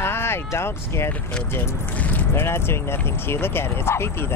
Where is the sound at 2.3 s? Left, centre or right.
Left.